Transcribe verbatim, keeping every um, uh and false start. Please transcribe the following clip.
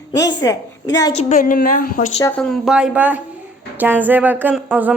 Neyse, bir dahaki bölüme hoşça kalın, bay bay. Kendinize bakın. O zaman.